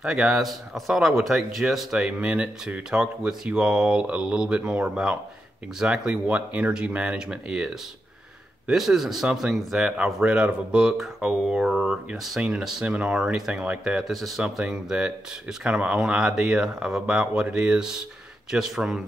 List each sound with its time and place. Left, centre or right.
0.0 s speech: centre
10.2 s speech: centre